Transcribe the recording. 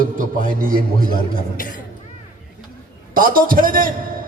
পায়নি এই মহিলার কারণে। তা তো ছেড়ে দেন।